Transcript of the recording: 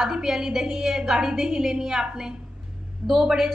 आधी प्याली दही है, गाढ़ी दही लेनी है आपने। 2 बड़े।